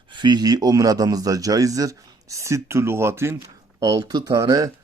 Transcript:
Fihi, o münadamızda caizdir. Sittu lugatin, altı tane.